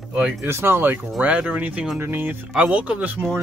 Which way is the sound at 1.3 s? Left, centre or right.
Centre.